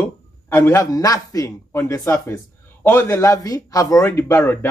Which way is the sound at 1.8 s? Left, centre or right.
Left.